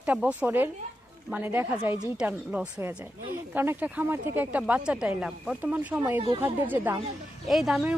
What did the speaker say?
একটা বছরের মানে দেখা যায় যে এটা লস হয়ে যায়, কারণ একটা খামার থেকে একটা বাচ্চাটাই লাভ। বর্তমান সময়ে গোখাদ্যের যে দাম, এই দামের।